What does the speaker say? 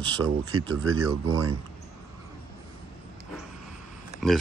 So we'll keep the video going. This